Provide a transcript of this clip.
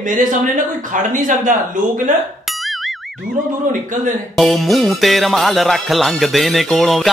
میرے سامنے نہ کوئی کھڑ نہیں سکدا، لوک نا دوروں دوروں نکلدے نیں۔ اوہ منہ تے رومال رکھ لنگھدے نیں کولوں۔